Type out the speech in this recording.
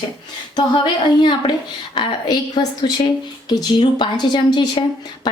તો હવે અહીંયા આપણે આ એક વસ્તુ છે કે જીરું 5 ચમચી છે.